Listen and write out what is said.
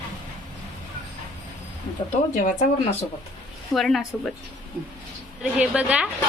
आता तो जेवाचा वरणासोबत. वरणासोबत. तर हे बघा.